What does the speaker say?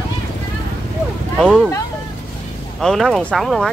Ừ. Ừ, nó còn sống luôn á.